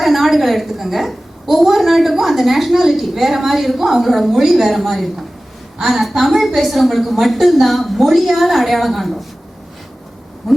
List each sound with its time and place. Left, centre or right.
0.0 s a woman's voice: centre
10.4 s owl: centre